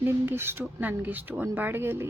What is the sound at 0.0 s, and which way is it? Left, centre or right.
Speech, right.